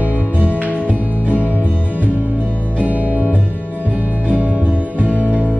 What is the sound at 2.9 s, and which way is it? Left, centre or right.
Music, right.